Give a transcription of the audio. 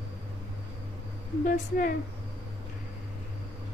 बस ना।